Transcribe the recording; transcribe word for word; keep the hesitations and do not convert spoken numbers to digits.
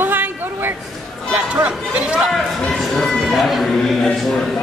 Hi, go to work. Yeah, turn him. Finish it up.